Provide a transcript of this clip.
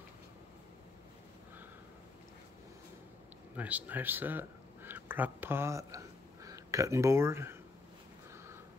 Nice knife set, crock pot, cutting board.